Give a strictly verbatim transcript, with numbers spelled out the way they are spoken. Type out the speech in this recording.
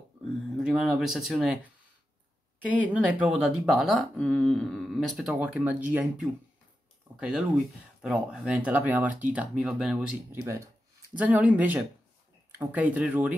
Mm, rimane una prestazione che non è proprio da Dybala, mm, mi aspettavo qualche magia in più, ok, da lui, però ovviamente la prima partita mi va bene così, ripeto. Zaniolo invece, ok, tre errori.